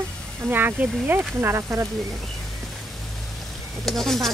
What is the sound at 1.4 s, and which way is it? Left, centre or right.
Speech, right.